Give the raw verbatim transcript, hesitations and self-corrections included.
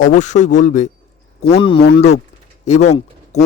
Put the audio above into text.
অবশ্যই বলবে কোন মণ্ডপ এবং।